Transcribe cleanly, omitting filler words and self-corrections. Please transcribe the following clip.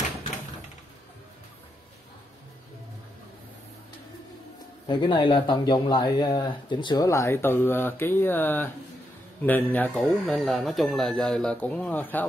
Thì cái này là tận dụng lại, chỉnh sửa lại từ cái nền nhà cũ, nên là nói chung là giờ là cũng khá.